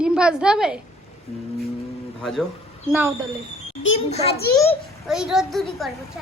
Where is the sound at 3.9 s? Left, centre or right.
Left.